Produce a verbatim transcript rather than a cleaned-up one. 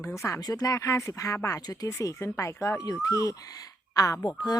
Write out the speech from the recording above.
ถึงสาม ชุดแรก ห้าสิบห้า บาท ชุดที่ สี่ ขึ้นไปก็อยู่ที่ อ่าบวกเพิ่ม